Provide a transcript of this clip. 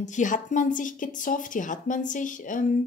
Hier hat man sich gezofft, hier hat man sich